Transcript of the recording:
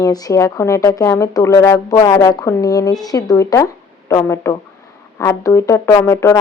নিয়েছি। এখন এটাকে আমি তুলে রাখবো। আর এখন নিয়ে নিচ্ছি দুইটা টমেটো। আর দুইটা টমেটোর।